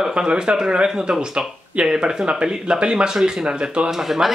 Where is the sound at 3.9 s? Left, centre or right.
Centre.